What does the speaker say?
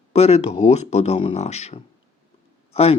перед Господом нашим. Амінь.